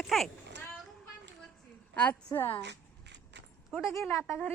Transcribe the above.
काय? अच्छा, कुठं गेला आता घरी?